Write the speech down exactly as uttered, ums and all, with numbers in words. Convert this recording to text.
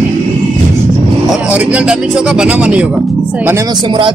और original damage होगा, बना हुआ नहीं होगा। बने हुए से मुराद।